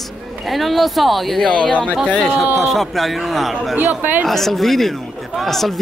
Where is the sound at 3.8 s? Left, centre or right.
Right.